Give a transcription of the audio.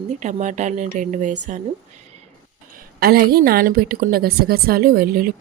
టమాటాలు నేను 2 వేసాను. అలాగే నానబెట్టుకున్న గసగసాలు, వెల్లుల్లి.